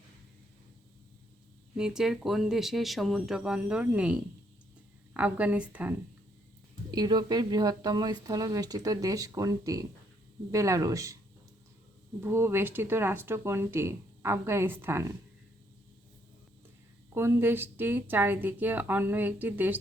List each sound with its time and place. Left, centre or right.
1.7 s speech: centre
6.9 s speech: centre
12.2 s speech: centre
17.2 s speech: centre